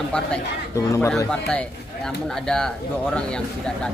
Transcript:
Partai. 26 partai. Namun ada dua orang yang tidak datang.